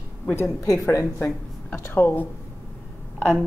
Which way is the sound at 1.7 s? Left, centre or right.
Left.